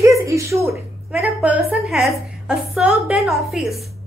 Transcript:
It is issued when a person has served an office.